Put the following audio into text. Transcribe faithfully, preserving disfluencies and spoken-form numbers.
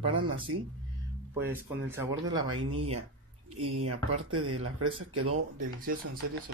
Preparan así, pues con el sabor de la vainilla y aparte de la fresa quedó delicioso, en serio.